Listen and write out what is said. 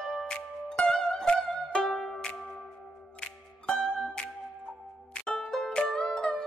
(no speech)